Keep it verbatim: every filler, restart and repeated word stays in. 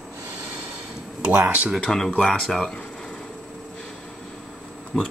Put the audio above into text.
Blasted a ton of glass out. Most